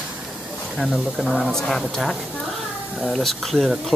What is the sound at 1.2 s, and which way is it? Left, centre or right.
Speech, centre.